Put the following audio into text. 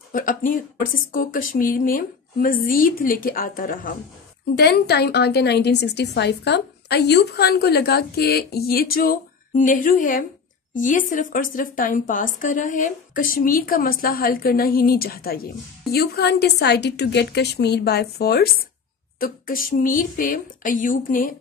और अपनी फोर्सेस को कश्मीर में मजीद लेके आता रहा। Then time आ गया 1965 का। अयूब खान को लगा कि ये जो नेहरू है ये सिर्फ और सिर्फ टाइम पास कर रहा है, कश्मीर का मसला हल करना ही नहीं चाहता ये। Ayub Khan decided to get Kashmir by force. तो कश्मीर पे अयूब ने